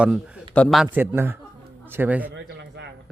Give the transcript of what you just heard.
ตอนบ้านเสร็จนะ ใช่ไหม ตอนนี้กำลังสร้าง